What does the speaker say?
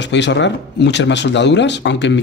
Os podéis ahorrar muchas más soldaduras, aunque en mi